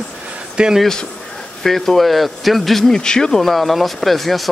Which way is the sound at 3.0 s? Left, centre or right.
Centre.